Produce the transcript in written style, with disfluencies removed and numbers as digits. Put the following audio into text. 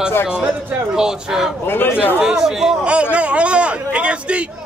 Culture, tradition. Oh no, hold on. It gets deep.